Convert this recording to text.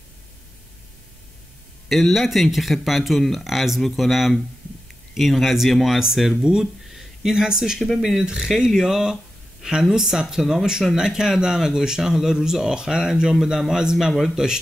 علت این که خدمتون عرض می‌کنم این قضیه مؤثر بود این هستش که ببینید، خیلی ها هنوز ثبت نامشون رو نکردن و گذاشتن حالا روز آخر انجام بدن. ما از این موارد.